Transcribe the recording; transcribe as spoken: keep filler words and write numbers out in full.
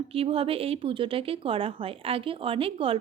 কিভাবে এই পুজোটাকে করা হয়। আগে অনেক গল্প।